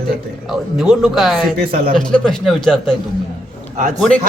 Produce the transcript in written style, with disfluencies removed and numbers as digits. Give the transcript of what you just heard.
अहो, निवडणूक आहे, CPSLR. कसले प्रश्न विचारताय तुम्ही? कोणी?